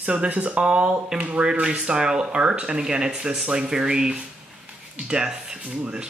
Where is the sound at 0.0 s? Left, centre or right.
Right.